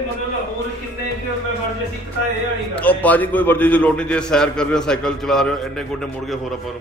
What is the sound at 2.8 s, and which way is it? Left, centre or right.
A man's voice, centre.